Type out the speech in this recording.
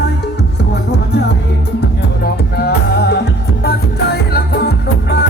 ส่วนหัวใจอยู่ดอกนา ปัจจัยละของดอกบาน